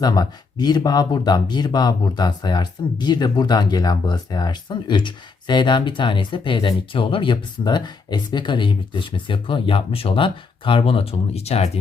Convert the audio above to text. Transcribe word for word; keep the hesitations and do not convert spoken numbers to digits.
Zaman bir bağ buradan, bir bağ buradan sayarsın. Bir de buradan gelen bağı sayarsın. üç. S'den bir tanesi P'den iki olur. Yapısında S P kare hibritleşmesi yapı, yapmış olan karbon atomunu içerdiğini.